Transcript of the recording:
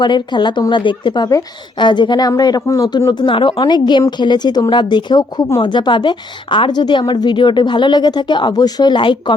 খেলা তোমরা দেখতে পাবে, যেখানে আমরা এরকম নতুন নতুন আরও অনেক গেম খেলেছি, তোমরা দেখেও খুব মজা পাবে। আর যদি আমার ভিডিওটি ভালো লেগে থাকে অবশ্যই লাইক।